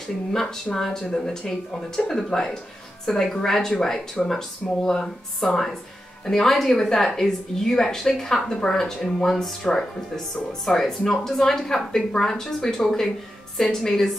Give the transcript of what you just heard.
Much larger than the teeth on the tip of the blade, so they graduate to a much smaller size. And the idea with that is you actually cut the branch in one stroke with this saw. So it's not designed to cut big branches. We're talking centimeters.